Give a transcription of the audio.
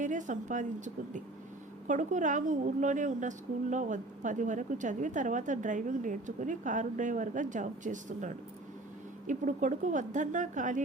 సంపాదించుకుంది. కొడుకు రాము ఊర్లోనే ఉన్న స్కూల్లో 10 వరకు చదివి తర్వాత డ్రైవింగ్ నేర్చుకుని కారు డ్రైవర్గా జాబ్ చేస్తున్నాడు. ఇప్పుడు కొడుకు వద్దన్నా ఖాళీ.